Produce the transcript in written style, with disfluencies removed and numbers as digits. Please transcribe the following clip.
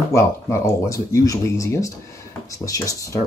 Well, not always, but usually easiest. So let's just start.